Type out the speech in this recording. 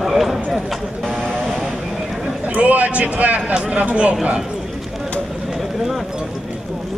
Друга, четверта страховка.